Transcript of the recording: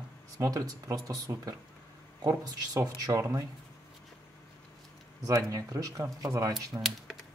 Смотрится просто супер. Корпус часов черный. Задняя крышка прозрачная.